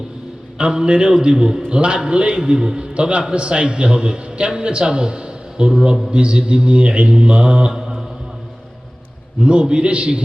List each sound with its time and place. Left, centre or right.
0.6 s a man's voice: right
2.9 s a man's voice: right
7.7 s mantra: centre
9.4 s a man's voice: right